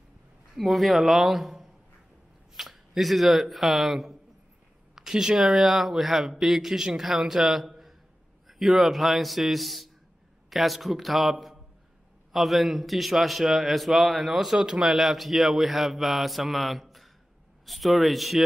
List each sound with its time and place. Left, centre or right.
0.6 s a man's voice: centre